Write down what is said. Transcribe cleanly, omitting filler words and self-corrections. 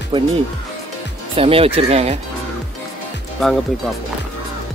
பண்ணி செமையாக வச்சுருக்காங்க. வாங்க போய் பார்ப்போம்.